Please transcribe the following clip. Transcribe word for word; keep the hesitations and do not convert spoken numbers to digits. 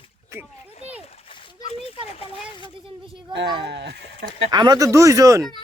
আমরা তো দুইজন।